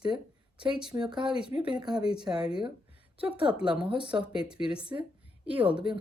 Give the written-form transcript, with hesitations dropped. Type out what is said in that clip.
Çay içmiyor, kahve içmiyor, beni kahveye çağırıyor. Çok tatlı ama hoş sohbet birisi. İyi oldu. Benim.